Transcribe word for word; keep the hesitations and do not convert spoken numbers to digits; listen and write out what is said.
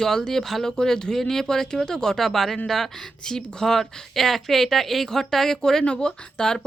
জল দিয়ে ভালো করে ধুয়ে নিয়ে পরে কী বলতো, গোটা বারান্দা, শিব ঘর, একটা এটা এই ঘরটা আগে করে নেবো, তারপর।